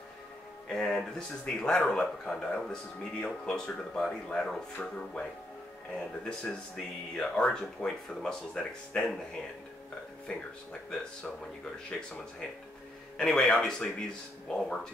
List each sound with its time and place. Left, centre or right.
0.7 s a man's voice: centre
10.2 s a man's voice: centre
13.4 s a man's voice: centre